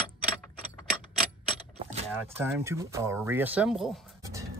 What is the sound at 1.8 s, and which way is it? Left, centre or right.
Vehicle, centre.